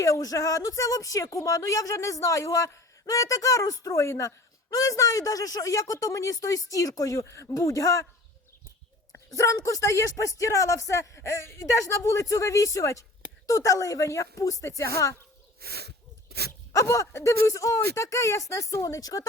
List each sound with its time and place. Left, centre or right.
0.0 s speech: left
4.7 s speech: left
9.3 s speech: left
16.5 s a sound: left
17.1 s speech: left